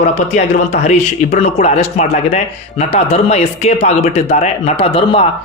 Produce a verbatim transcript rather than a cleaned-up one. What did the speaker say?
ಅವರ ಪತಿಯಾಗಿರುವಂತಹ ಹರೀಶ್ ಇಬ್ಬರನ್ನು ಕೂಡ ಅರೆಸ್ಟ್ ಮಾಡಲಾಗಿದೆ. ನಟ ಧರ್ಮ ಎಸ್ಕೇಪ್ ಆಗಿಬಿಟ್ಟಿದ್ದಾರೆ. ನಟ ಧರ್ಮ.